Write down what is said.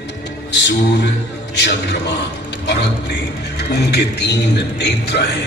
सूर्य, चंद्रमा और अग्नि उनके तीन नेत्र हैं।